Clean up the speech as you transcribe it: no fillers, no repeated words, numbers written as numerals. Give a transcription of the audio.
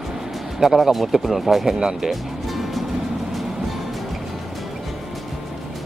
なかなか持ってくるの大変なんで。